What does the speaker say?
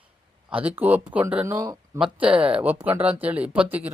ಅದಕ್ಕೂ ಒಪ್ಕೊಂಡ್ರೂ ಮತ್ತೆ ಒಪ್ಕೊಂಡ್ರ ಅಂತೇಳಿ 20ಕ್ಕೆ.